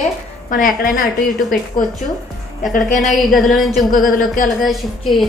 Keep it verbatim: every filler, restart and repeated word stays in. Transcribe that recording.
మనం ఎక్కడైనా అటు ఇటు పెట్టుకోవచ్చు. ఎక్కడికైనా ఈ గదిలో నుంచి ఇంకో గదిలోకి అలాగా షిఫ్ట్ చేయొచ్చు.